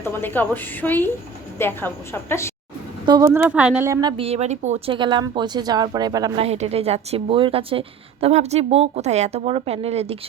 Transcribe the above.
তোমাদেরকে অবশ্যই দেখাবো সবটা। তো বন্ধুরা, ফাইনালি আমরা বিয়ে বাড়ি পৌঁছে গেলাম। পৌঁছে যাওয়ার পরে এবার আমরা হেঁটে হেঁটে যাচ্ছি বউয়ের কাছে। তো ভাবছি বউ কোথায়, এত বড় প্যান্ডেল এদিক।